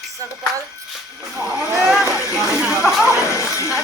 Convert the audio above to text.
Sakupal.